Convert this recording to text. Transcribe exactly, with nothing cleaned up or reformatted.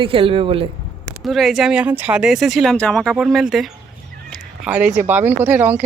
খেলবে বলে। বন্ধুরা, এই যে আমি এখন ছাদে এসেছিলাম জামা কাপড় মেলতে, আর এই যে বাবিন কোথায় রং।